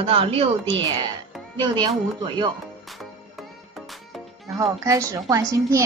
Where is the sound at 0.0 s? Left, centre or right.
Right.